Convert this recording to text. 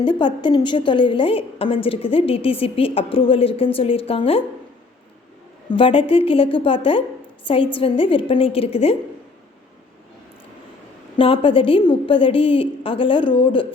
10 நிமிஷம் தொலைவில் அமைஞ்சிருக்குது. டிடிசிபி அப்ரூவல் இருக்குதுன்னு சொல்லியிருக்காங்க. வடக்கு கிழக்கு பார்த்த சைட்ஸ் வந்து விற்பனைக்கு இருக்குது. 40 அடி 30 அடி அகல ரோடு.